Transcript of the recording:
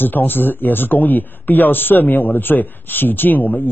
同时也是公义，必要赦免我们的罪，洗净我们。